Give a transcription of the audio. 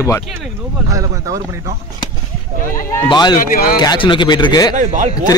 பால். அதில் கொஞ்சம் தவறு பண்ணிட்டோம். பால் கேட்ச் நோக்கி போயிட்டு இருக்கு.